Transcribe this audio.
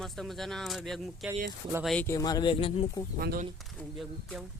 મસ્ત મજાના હવે બેગ મૂકી આવીએ. ઓલા ભાઈ કે મારે બેગ નથી મૂકવું, વાંધો નહીં, હું બેગ મૂકી આવું.